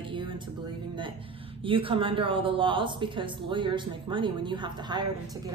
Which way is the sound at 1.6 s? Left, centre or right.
Centre.